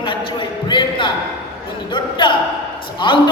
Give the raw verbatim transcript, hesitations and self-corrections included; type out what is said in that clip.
ಹಚ್ಚುವ ಈ ಪ್ರಯತ್ನ ಒಂದು ದೊಡ್ಡ ಆಂದೋಲನ.